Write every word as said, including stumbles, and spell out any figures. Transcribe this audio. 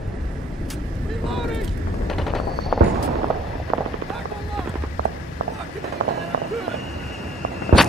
Reloading! Back online! Fucking A, man, I'm good!